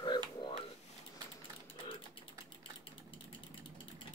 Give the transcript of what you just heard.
I have one.